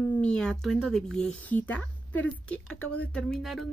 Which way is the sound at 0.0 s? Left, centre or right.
Centre.